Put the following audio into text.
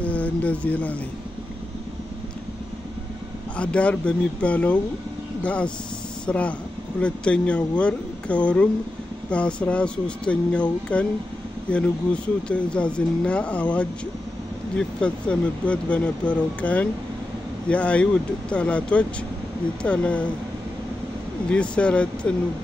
እንደዚህ ይላል። አዳር በሚባለው በ12ኛው ወር ከወሩም በ13ኛው ቀን የንጉሡ ትእዛዝና አዋጅ ሊፈጸምበት በነበረው ቀን የአይሁድ ጠላቶች ሊሰለጥኑ።